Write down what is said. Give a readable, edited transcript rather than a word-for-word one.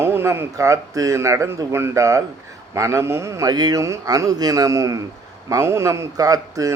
மௌனம் காத்து நடந்து கொண்டால் மனமும் மகிழும் அனுதினமும். மௌனம் காத்து.